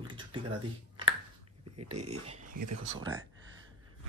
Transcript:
की छुट्टी करा दी। बेटे ये देखो सो रहा है।